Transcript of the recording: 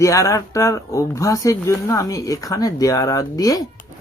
দেয়ার আরটার অভ্যাসের জন্য আমি এখানে দেয়ার আর দিয়ে।